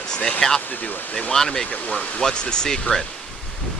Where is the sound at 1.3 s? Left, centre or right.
Centre.